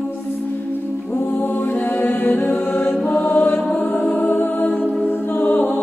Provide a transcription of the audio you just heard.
Pune-l în mormânt.